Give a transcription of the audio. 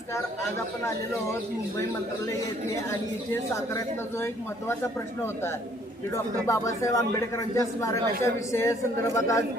तर आज आपण आलेलो आहोत मुंबई मंत्रालय येथे आणि इथे साताऱ्यातला जो एक महत्त्वाचा प्रश्न होता की डॉक्टर बाबासाहेब आंबेडकरांच्या स्मारकाच्या विषयासंदर्भात आज.